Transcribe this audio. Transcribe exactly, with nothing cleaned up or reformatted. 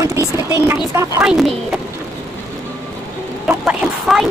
To be stupid thing that he's gonna find me. Don't let him find.